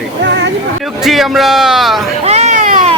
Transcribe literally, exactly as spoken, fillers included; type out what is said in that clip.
ঢুকছি আমরা।